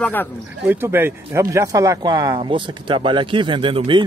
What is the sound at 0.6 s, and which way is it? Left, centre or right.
Speech, centre.